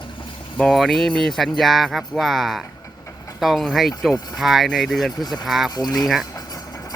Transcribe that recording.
บ่อนี้มีสัญญาครับว่า ต้องให้จบภายในเดือนพฤษภาคมนี้ฮะ